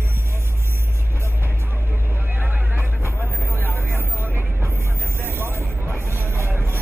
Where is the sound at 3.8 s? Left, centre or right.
Right.